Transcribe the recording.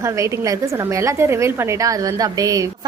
வெயிட்டிங்ல இருக்கு. ஸோ நம்ம எல்லாத்தையும் ரிவீல் பண்ணிட்டா அது வந்து அப்படியே.